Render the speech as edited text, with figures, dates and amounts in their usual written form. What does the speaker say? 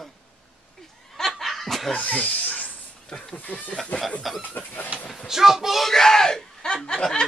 Short boogie!